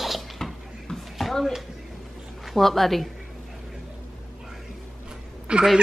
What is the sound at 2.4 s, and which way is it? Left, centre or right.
Speech, centre.